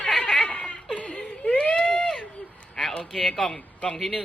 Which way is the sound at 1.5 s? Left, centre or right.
Left.